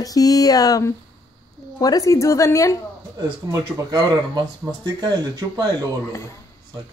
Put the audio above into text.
What does he do, Daniel? Es como el chupacabra, nomás mastica y le chupa y luego lo saca.